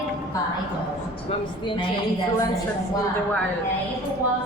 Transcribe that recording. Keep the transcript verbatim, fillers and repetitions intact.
By Mam zdjęcie Influencers in the Wild.